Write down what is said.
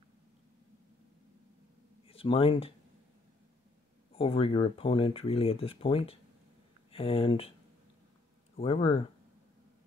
It's mind over your opponent really at this point, and whoever